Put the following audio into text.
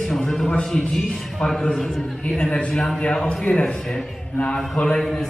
Że to właśnie dziś Park Rozrywki Energylandia otwiera się na kolejny